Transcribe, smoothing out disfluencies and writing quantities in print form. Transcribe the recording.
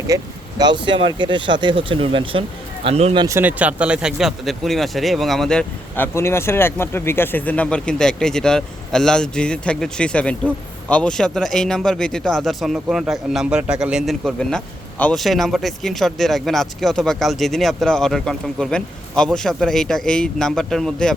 Market, Gausia মার্কেটের সাথে হচ্ছে নূর ম্যানশন। আর নূর ম্যানশনের চারতলায় থাকবে আপনাদের পূর্ণিমা শাড়ি। এবং আমাদের পূর্ণিমা শাড়ির একমাত্র বিকাশ এজেন্ট নাম্বার কিন্তু একটাই, যেটা লাস্ট ডিজিট থাকবে 372। অবশ্যই আপনারা এই নাম্বার ব্যতীত আদার্স অন্য কোনো নাম্বারে টাকা লেনদেন করবেন না। অবশ্যই এই নাম্বারটা স্ক্রিনশট দিয়ে রাখবেন। আজকে অথবা কাল যেদিনই আপনারা অর্ডার কনফার্ম করবেন, অবশ্যই আপনারা এই নাম্বারটার মধ্যে।